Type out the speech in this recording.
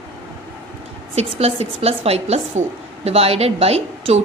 6 plus 6 plus 5 plus 4 divided by total.